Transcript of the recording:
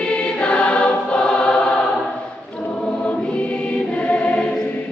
Thou far, Domine.